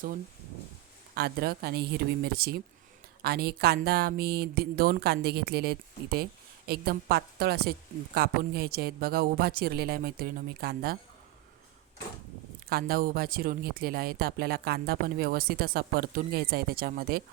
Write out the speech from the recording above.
लसूण, अद्रक आणि हिरवी मिरची आणि कांदा. मी 2 कांदे घेतलेले आहेत इथे, एकदम पातळ असे कापून घ्यायचे आहेत. बघा, उभा चिरलेला आहे मैत्रिणी मी कांदा. कांदा उभा चिरून घेतलेला आहे. तर आपल्याला कांदा पण व्यवस्थित असा परतून घ्यायचा आहे त्याच्यामध्ये.